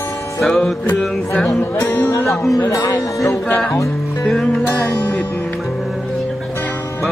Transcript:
Sầu thương giăng kín lấp lối dĩ vãng, tương lai mịt mờ.